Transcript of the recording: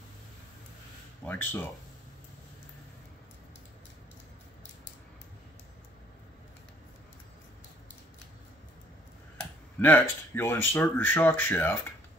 Like so. Next, you'll insert your shock shaft.